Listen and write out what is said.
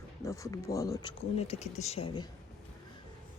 На футболочку. Вони такі дешеві.